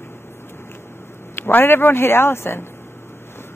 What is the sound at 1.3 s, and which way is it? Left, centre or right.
Speech, left.